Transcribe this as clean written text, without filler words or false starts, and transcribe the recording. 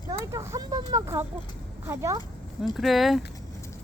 너희도 한 번만 가고 가자. 응, 그래.